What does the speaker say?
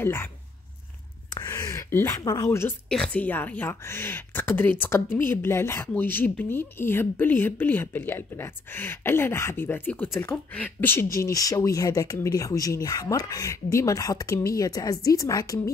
اللحم. اللحم راهو جزء اختياري، تقدري تقدميه بلا لحم ويجي بنين يهبل يهبل يهبل يا البنات. الا أنا حبيباتي قلت لكم باش تجيني الشوي هذاك مليح ويجيني حمر، ديما نحط كمية تاع الزيت مع كمية.